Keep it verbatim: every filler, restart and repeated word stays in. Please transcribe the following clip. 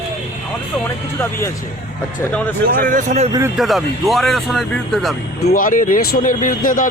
আমাদের তো অনেক কিছু দাবি আছে। আচ্ছা। দুয়ারে রেশনের বিরুদ্ধে দাবি, দুয়ারে রেশনের বিরুদ্ধে দাবি। দুয়ারে রেশনের বিরুদ্ধে দাবি।